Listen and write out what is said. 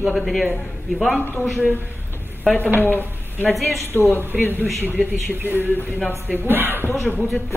Благодаря и вам тоже. Поэтому надеюсь, что предыдущий 2013 год тоже будет.